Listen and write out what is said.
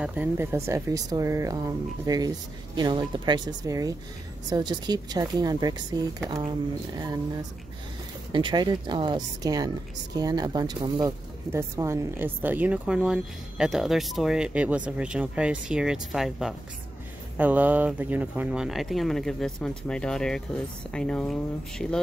Happen because every store varies, you know, like the prices vary. So just keep checking on BrickSeek and try to scan a bunch of them. Look, this one is the unicorn one. At the other store, it was original price. Here it's $5. I love the unicorn one. I think I'm gonna give this one to my daughter because I know she loves.